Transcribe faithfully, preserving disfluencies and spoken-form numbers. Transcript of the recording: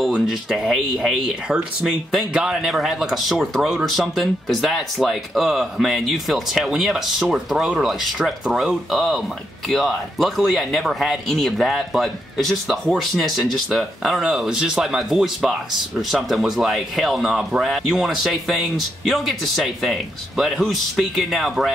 And just a hey, hey, it hurts me. Thank God I never had like a sore throat or something, because that's like, oh man, you feel terrible when you have a sore throat or like strep throat. Oh my God. Luckily, I never had any of that, but it's just the hoarseness and just the, I don't know, it's just like my voice box or something was like, hell nah, Brad. You want to say things? You don't get to say things. But who's speaking now, Brad?